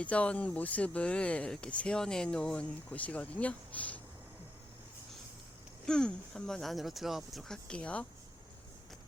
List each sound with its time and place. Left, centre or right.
0.0 s speech: centre
5.8 s speech: centre